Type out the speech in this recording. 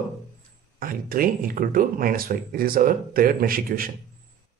I3 equal to minus 5. This is our third mesh equation.